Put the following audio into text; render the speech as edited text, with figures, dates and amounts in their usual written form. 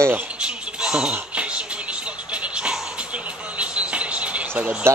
It's like a